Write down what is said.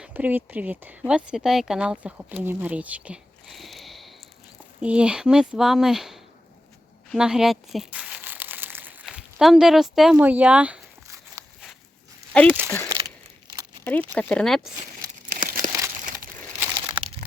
Привіт-привіт! Вас вітає канал Захоплення Марічки. І ми з вами на грядці. Там, де росте моя рібка. Рібка, тернепс.